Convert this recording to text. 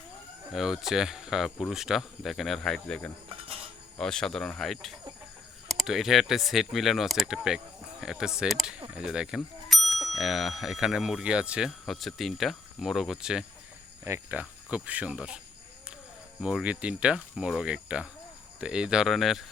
হচ্ছে পুরুষটা দেখেন, এর হাইট দেখেন, অসাধারণ হাইট। তো এটা একটা সেট মিলানো আছে, একটা প্যাক, একটা সেট। এই যে দেখেন, এখানে মুরগি আছে হচ্ছে তিনটা, মোরগ হচ্ছে একটা। খুব সুন্দর, মুরগি তিনটা, মোরগ একটা। তো এই ধরনের।